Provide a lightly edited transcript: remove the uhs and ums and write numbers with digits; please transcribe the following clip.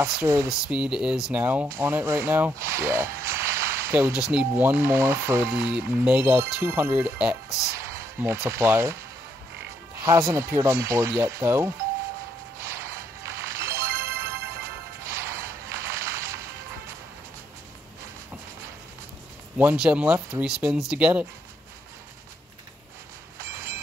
Faster the speed is now on it right now. Yeah. Okay, we just need one more for the Mega 200x multiplier. Hasn't appeared on the board yet, though. One gem left, 3 spins to get it.